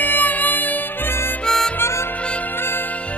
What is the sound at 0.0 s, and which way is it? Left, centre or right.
Music, left.